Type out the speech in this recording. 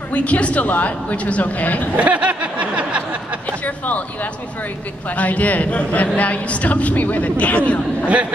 We kissed a lot, which was okay. It's your fault. You asked me for a good question. I did, and now you stumped me with it. Damn you.